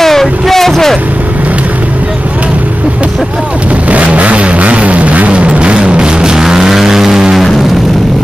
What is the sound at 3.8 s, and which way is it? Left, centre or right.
Vehicle, right.